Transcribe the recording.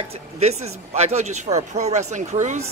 This is, I told you, it's for a pro wrestling cruise.